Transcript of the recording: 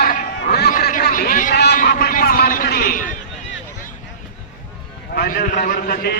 रोख रक्कम 1 लाख रुपयाचा मानकरी. फायनल ड्रायव्हरसाठी.